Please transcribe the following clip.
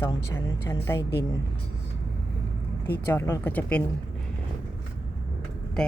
สองชั้น ชั้นใต้ดิน ที่จอดรถก็จะเป็น แต่